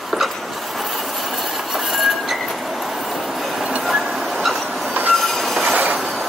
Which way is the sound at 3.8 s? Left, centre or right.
Centre.